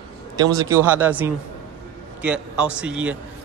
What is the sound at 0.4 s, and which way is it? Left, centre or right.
A man's voice, centre.